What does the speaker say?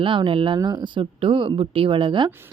ಅವನ್ನೆಲ್ಲನೂ ಸುಟ್ಟು ಬುಟ್ಟಿ ಒಳಗೆ.